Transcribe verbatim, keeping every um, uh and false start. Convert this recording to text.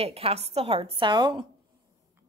It casts the hearts out.